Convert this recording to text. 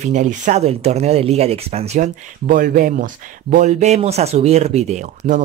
Finalizado el torneo de Liga de Expansión, volvemos a subir video. No.